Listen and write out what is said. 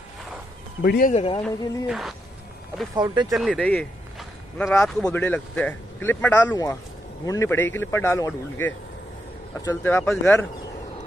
बढ़िया जगह आने के लिए। अभी फाउंटेन चल नहीं रही है ना, रात को बहुत बढ़िया लगते हैं। क्लिप में डालूंगा, ढूंढनी पड़ेगी, क्लिप पर डालूंगा ढूंढ के। अब चलते वापस घर।